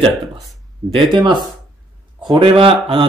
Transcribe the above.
ちゃってます。出てます。これはあな